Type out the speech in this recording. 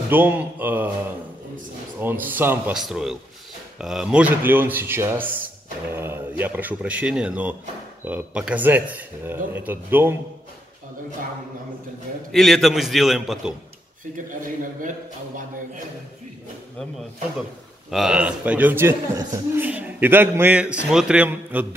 Дом он сам построил. Может ли он сейчас, я прошу прощения, но показать этот дом? قال انت عملت البيت؟ Или это мы сделаем потом? فيك تورينا البيت أو بعدين؟ تفضل. Пойдемте. Итак, мы смотрим. Вот.